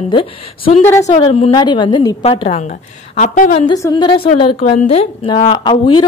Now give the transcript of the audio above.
வந்து சுந்தர சோழர் முன்னாடி வந்து நிப்பாட்டுறாங்க. அப்ப வந்து சுந்தர சோழருக்கு வந்து உயிரோட.